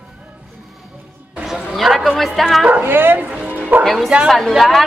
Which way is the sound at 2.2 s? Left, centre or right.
Centre.